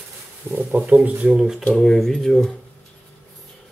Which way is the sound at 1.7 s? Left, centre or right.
Centre.